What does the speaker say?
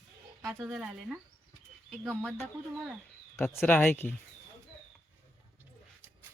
5 वाजायला आले ना. एक गंमत दाखवू तुम्हाला. कचरा आहे की.